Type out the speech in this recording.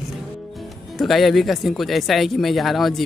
तो गाइस अभी का सीन कुछ ऐसा है कि मैं जा रहा हूँ।